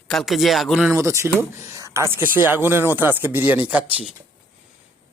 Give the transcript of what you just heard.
কালকে যে আগুনের মতো ছিল, আজকে সেই আগুনের মতো আজকে বিরিয়ানি খাচ্ছি।